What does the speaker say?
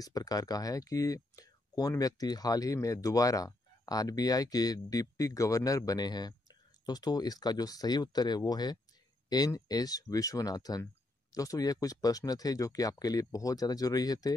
इस प्रकार का है कि कौन व्यक्ति हाल ही में दोबारा आरबीआई के डिप्टी गवर्नर बने हैं? दोस्तों इसका जो सही उत्तर है वो है NS Viswanathan. दोस्तों ये कुछ प्रश्न थे जो कि आपके लिए बहुत ज़्यादा जरूरी थे।